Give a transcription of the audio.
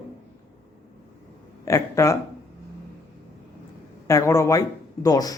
একটা 11/10।